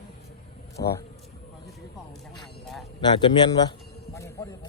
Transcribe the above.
อ๋อ น่าจะแม่นวะ